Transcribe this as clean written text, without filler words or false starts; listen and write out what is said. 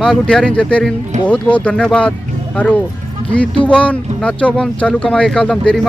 मा गुठियारिन जेतेरिन बहुत बहुत धन्यवाद। आरो गीतुबन नाचोबन चालू कमाए कालदम देरी।